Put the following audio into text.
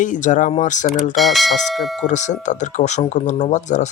যারা আমার চ্যানেলটা সাবস্ক্রাইব করেছেন তাদেরকে অসংখ্য ধন্যবাদ। যারা